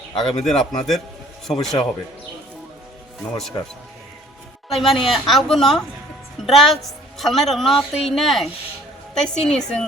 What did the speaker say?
আগামী দিন আপনাদের সমস্যা হবে। নমস্কার। Mani abono drugs phalnai rokno twinai tei chini chwng.